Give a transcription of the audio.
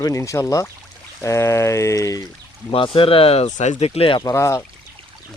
ইনশাল্লাহ। এই মাছের সাইজ দেখলে আপনারা।